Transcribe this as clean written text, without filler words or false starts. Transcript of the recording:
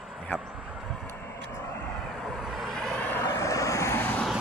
นี่ครับ